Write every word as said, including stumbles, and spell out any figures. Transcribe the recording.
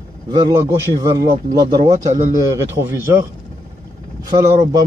vers la gauche، vers la droite على les rétroviseurs، فلربما.